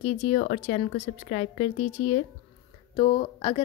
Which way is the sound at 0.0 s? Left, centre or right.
Left.